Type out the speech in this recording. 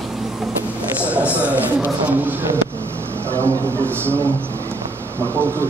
Essa próxima música, ela é uma composição, uma coautoria.